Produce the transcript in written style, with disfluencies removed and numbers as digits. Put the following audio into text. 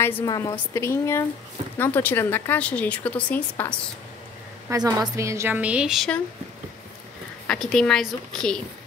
Mais uma amostrinha. Não tô tirando da caixa, gente, porque eu tô sem espaço. Mais uma amostrinha de ameixa. Aqui tem mais o quê?